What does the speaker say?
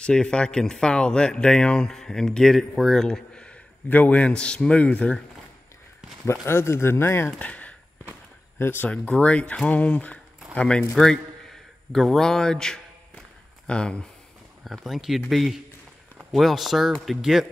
See if I can file that down and get it where it'll go in smoother. But other than that, it's a great home. I mean, great garage. I think you'd be well served to get